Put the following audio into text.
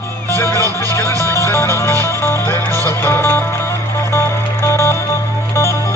Güzel bir alkış gelirse güzel bir alkış. Değerli üstadlara.